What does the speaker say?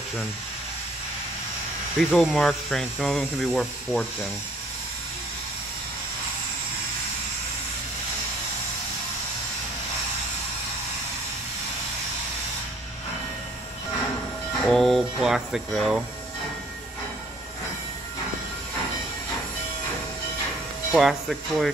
These old Marx trains, some of them can be worth a fortune. Old Plasticville. Plastic toy